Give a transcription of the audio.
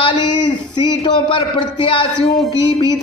सीटों पर प्रत्याशियों की भी।